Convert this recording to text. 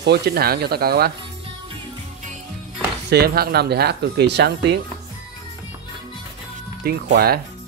Phối chính hãng cho tất cả các bác. CMH5 thì hát cực kỳ sáng tiếng, tiếng khỏe.